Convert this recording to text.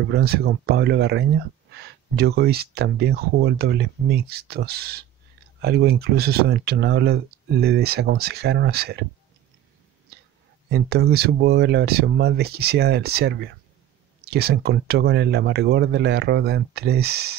Bronce con Pablo Carreño, Djokovic también jugó el dobles mixtos, algo que incluso sus entrenadores le desaconsejaron hacer. En Tokio se pudo ver la versión más desquiciada del serbio, que se encontró con el amargor de la derrota en tres